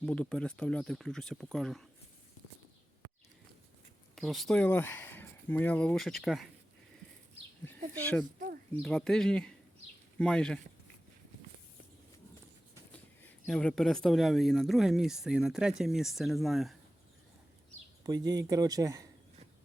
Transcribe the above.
Буду переставляти, включуся, покажу. Простояла моя ловушечка ще 2 тижні майже. Я вже переставляв її на друге місце і на третє місце, не знаю. По ідеї, коротше,